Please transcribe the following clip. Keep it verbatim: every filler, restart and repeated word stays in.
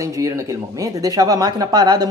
Sem dinheiro naquele momento, ele deixava a máquina parada.